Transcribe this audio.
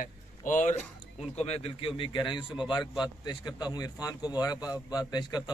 और उनको मैं दिल की उम्मीद गहराइयों से मुबारकबाद पेश करता हूँ, इरफान को मुबारकबाद पेश करता।